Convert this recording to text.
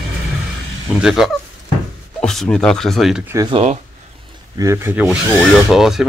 문제가 없습니다. 그래서 이렇게 해서 위에 베개 50을 올려서.